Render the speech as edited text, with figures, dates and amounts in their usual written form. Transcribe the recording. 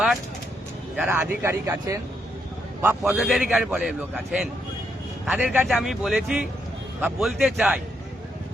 যারা আধিকারিক আছেন বা পদাধিকারী বলে লোক আছেন, তাদের কাছে আমি বলেছি বা বলতে চাই।